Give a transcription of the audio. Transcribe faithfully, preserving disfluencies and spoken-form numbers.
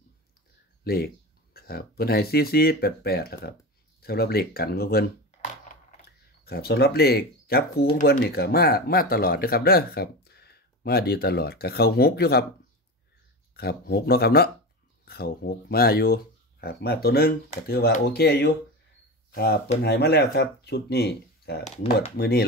เลขครับเพิ่นให้สี่สี่แปดแปดนะครับสำหรับเลขกันของเพิ่น ครับสำหรับเลขจับคู่ของเพิ่นนี่ก็มามาตลอดนะครับเด้อครับ มาดีตลอดก็เข้าหกอยู่ครับ ครับหกเนาะครับเนาะเข้าหกมาอยู่ครับมาตัวหนึงก็ถือว่าโอเคอยู่ ครับเพิ่นให้มาแล้วครับชุดนี้ครับงวดมื้อนี้